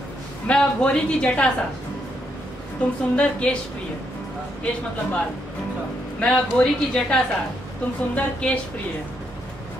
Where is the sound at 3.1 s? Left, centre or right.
Centre.